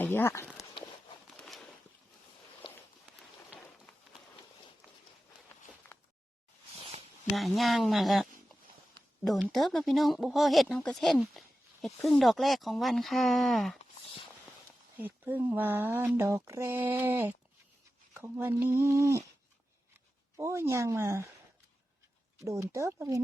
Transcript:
ยะ หน้าย่างมาก็ โดนเติบแล้วพี่น้อง บ่พ้อเห็ด เฮาก็เห็นเห็ดผึ้งดอกแรกของวันค่ะ เห็ดผึ้งหวานดอกแรกของวันนี้ โอ้ย ย่างมา โดนเติบแล้วพี่